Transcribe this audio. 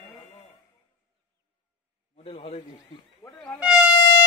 Model ভালোই দিয়েছি।